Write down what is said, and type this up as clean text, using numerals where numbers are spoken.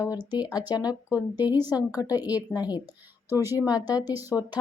वरती अचानक कोणतेही संकट येत नाहीत. तुळशी माता ती स्वतः.